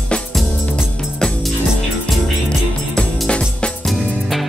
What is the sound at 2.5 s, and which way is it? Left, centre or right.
Music, left.